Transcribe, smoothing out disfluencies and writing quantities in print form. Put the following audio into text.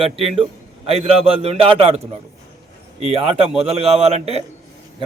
కట్టిండు, హైదరాబాద్ నుండి ఆట ఆడుతున్నాడు. ఈ ఆట మొదలు కావాలంటే.